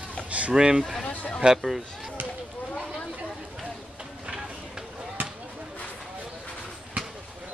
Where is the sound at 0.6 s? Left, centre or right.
Centre.